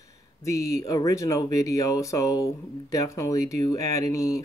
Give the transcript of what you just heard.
the original video, so definitely do add any